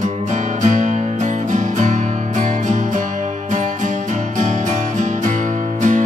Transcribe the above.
(no speech)